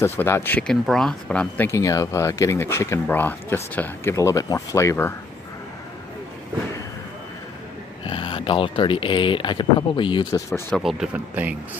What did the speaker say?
This without chicken broth, but I'm thinking of getting the chicken broth just to give it a little bit more flavor. $1.38. I could probably use this for several different things.